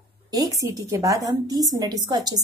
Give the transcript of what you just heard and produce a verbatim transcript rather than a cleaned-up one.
एक सीटी के बाद हम तीस मिनट इसको अच्छे से।